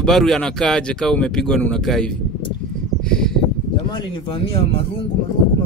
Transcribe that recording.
Subaru yanakaaje kama umepigwa na unakaa hivi? Jamaa alinivamia marungu marungu.